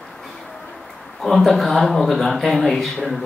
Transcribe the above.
కొంతకాలం ఒక గంట అయినా ఈశ్వరుని.